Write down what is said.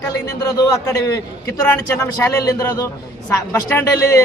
ನಿಂದ್ರದು, ಆ ಕಡೆ ಕಿತ್ತೂರಾಣಿ ಚೆನ್ನಮ್ಮ ಶಾಲೆಯಲ್ಲಿ ನಿಂದ್ರದು, ಬಸ್ ಸ್ಟ್ಯಾಂಡಲ್ಲಿ.